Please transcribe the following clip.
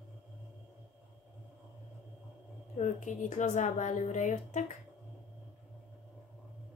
Ők így itt lazába előre jöttek.